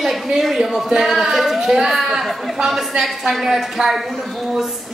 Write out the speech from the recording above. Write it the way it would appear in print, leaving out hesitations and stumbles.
Like Miriam up there with 50 kids. We promise next time now to carry one of us.